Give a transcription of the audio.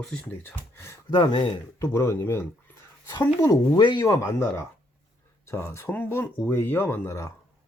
쓰시면 되겠죠. 그 다음에 또 뭐라고 했냐면 선분 OA와 만나라. 자, 선분 OA와 만나라.